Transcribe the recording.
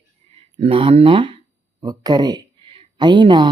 నాన్న ఒక్కరే. అయినా.